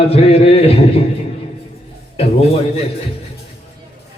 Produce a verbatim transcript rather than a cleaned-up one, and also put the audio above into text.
છે રે, રોવો એને.